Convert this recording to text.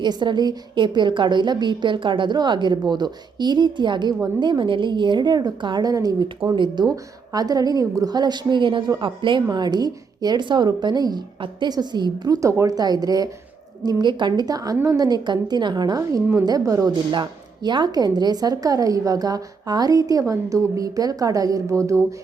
ಹೆಸರಲ್ಲಿ APL card ಇಲ್ಲ BPL card ಆದರೂ ಆಗಿರ್ಬೋದು. ಈ ರೀತಿಯಾಗಿ ಒಂದೇ ಮನೆಯಲ್ಲಿ ಎರಡೆರಡು ಕಾರ್ಡನ್ನು ನೀವು ಇಟ್ಕೊಂಡಿದ್ದು, ಅದರಲ್ಲಿ ನೀವು ಗೃಹಲಕ್ಷ್ಮಿಗೆ ಏನಾದರೂ ಅಪ್ಲೈ ಮಾಡಿ 2000 ರೂಪಾಯಿನ ಅತ್ತೆ ಸೊಸೆ ಇಬ್ಬರೂ ತೊಗೊಳ್ತಾ ಇದ್ದರೆ ನಿಮಗೆ ಖಂಡಿತ 11ನೇ ಕಂತಿನ ಹಣ ಇನ್ನು ಮುಂದೆ ಬರೋದಿಲ್ಲ. ಯಾಕೆಂದರೆ ಸರ್ಕಾರ ಇವಾಗ ಆ ರೀತಿಯ ಒಂದು BPL card ಆಗಿರ್ಬೋದು.